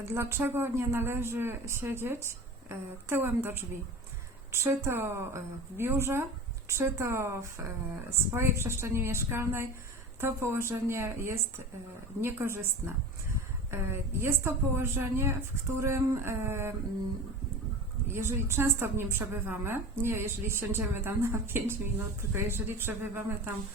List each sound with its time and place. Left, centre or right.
0.0 s a woman's voice: right
8.4 s a woman's voice: right
18.1 s a woman's voice: right